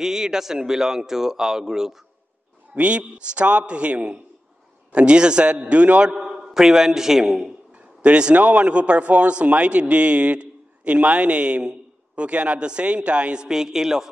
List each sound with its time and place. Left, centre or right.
0.0 s a man's voice: centre
2.7 s a man's voice: right; by 7.5 s centre
7.7 s a man's voice: right